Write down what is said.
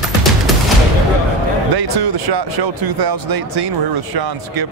Day two of the SHOT Show 2018. We're here with Sean Skipper.